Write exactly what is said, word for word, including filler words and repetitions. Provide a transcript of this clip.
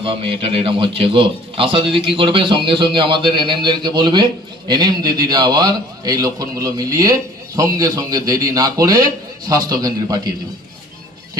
বা মেয়েটার এরম হচ্ছে গো। আশা দিদি কি করবে? সঙ্গে সঙ্গে আমাদের এনএমদেরকে বলবে, এনএম দিদিরা আবার এই লক্ষণগুলো মিলিয়ে সঙ্গে সঙ্গে দেরি না করে স্বাস্থ্যকেন্দ্রে পাঠিয়ে দেবে।